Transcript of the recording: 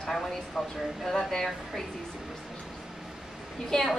Taiwanese culture, know that they are crazy superstitious. You can't